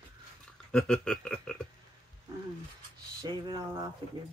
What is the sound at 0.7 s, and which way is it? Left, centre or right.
Speech, centre.